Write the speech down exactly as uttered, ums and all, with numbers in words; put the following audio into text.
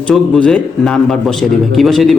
চোখ বুজে none but বসিয়ে দিবে। কি বসিয়ে দিবে?